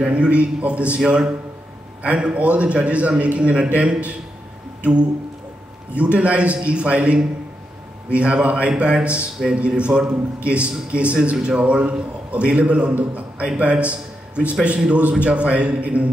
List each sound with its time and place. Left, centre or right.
0.0 s a man's voice: right
6.1 s a man's voice: right